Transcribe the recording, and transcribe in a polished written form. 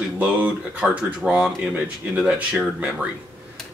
Load a cartridge ROM image into that shared memory.